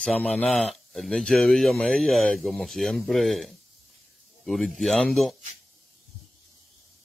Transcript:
Samaná, el Niche de Villa Mella, como siempre, turisteando.